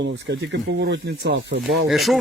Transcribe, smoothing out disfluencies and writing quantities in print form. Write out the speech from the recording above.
Тільки поворотні цапфи, балка. Що?